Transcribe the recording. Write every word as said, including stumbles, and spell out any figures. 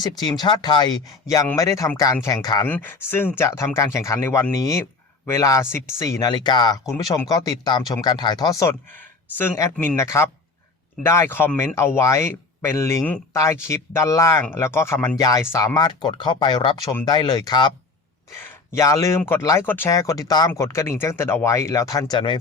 สิบ ทีมชาติไทยยังไม่ได้ทำการแข่งขัน ซึ่งจะทำการแข่งขันในวันนี้ เวลา สิบสี่ นาฬิกา คุณผู้ชมก็ติดตามชมการถ่ายทอดสด ซึ่งแอดมินนะครับ ได้คอมเมนต์เอาไว้เป็นลิงก์ใต้คลิปด้านล่าง แล้วก็คำบรรยายสามารถกดเข้าไปรับชมได้เลยครับ อย่าลืมกดไลค์ กดแชร์ กดติดตาม กดกระดิ่งแจ้งเตือนเอาไว้ แล้วท่านจะไม่